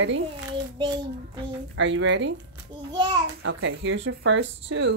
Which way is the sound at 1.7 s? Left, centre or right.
Right.